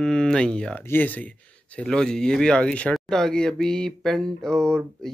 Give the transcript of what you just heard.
नहीं यार ये सही है। लो जी ये भी आ गई, शर्ट आ गई, अभी पैंट और।